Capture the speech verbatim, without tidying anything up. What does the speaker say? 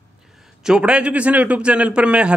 Chopra education YouTube channel पर मैं हर।